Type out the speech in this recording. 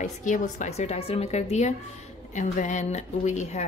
किया वो slicer dicer में कर दिया। And then we have.